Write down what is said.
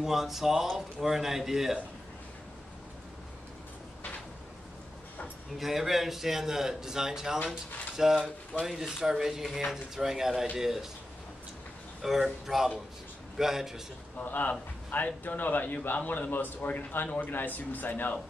Want solved or an idea? Okay, everybody understand the design challenge? So why don't you just start raising your hands and throwing out ideas or problems. Go ahead, Tristan. Well, I don't know about you, but I'm one of the most unorganized students I know.